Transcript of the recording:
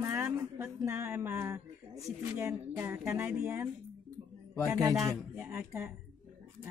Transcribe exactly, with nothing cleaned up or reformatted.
But now I'm a citizen ca- Canadian. What Canada. Canadian? Yeah, I ca-